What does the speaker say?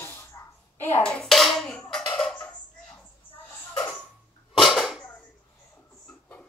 Eğer.